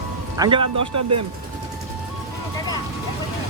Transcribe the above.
Uncle আর 10টা দেন।